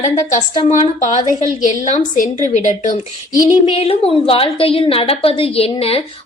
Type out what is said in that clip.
நடந்த கஷ்டமான பாதைகள் எல்லாம் சென்று விடட்டும். இனிமேலும் உன் வாழ்க்கையில் நடப்பது என்ன?